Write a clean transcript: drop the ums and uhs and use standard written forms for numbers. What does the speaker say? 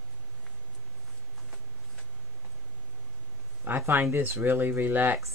I find this really relaxing.